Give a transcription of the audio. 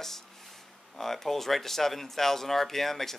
It pulls right to 7,000 RPM, makes a